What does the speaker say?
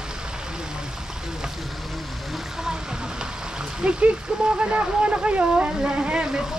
Hey, Chicks, kumuha ka na, kumuha na kayo.